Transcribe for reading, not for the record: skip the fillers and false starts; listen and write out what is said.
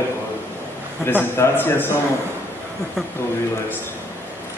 Prezentacija samo, to bi bilo ekstra.